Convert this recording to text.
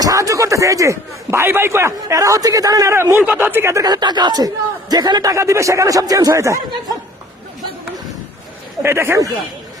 সাহায্য করতেছে। এই যে ভাই ভাই কয়া, এরা হচ্ছে কি জানেন, এরা মূল কথা হচ্ছে কি, এদের কাছে টাকা আছে, যেখানে টাকা দিবে সেখানে সব চেঞ্জ হয়ে যায়। এই দেখেন।